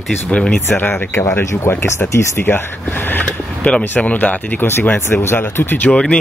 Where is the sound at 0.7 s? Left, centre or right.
Left.